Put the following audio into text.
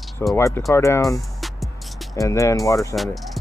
So wipe the car down and then water sand it.